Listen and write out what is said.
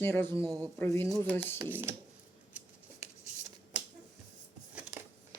Розмови про війну з Росією.